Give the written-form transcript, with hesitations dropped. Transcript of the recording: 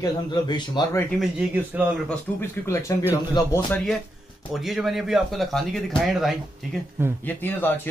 अल्हम्दुलिल्लाह बेशुमार वैरायटी मिल जाएगी। उसके अलावा मेरे पास 2 पीस की कलेक्शन भी अल्हम्दुलिल्लाह बहुत सारी है। और ये जो मैंने अभी आपको लखानी के दिखाए हैं डिजाइन, ठीक है, ये 3600।